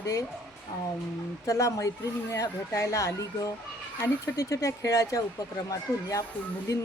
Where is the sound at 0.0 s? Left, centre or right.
Left.